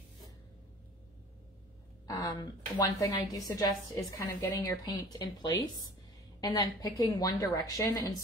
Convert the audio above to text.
One thing I do suggest is kind of getting your paint in place and then picking one direction and